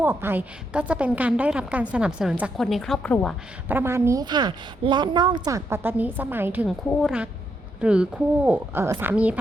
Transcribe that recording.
ออกไป ก็จะเป็นการได้รับการสนับสนุนจากคนในครอบครัว ประมาณนี้ค่ะ และนอกจากปัตตนิจะหมายถึงคู่รัก หรือคู่สามี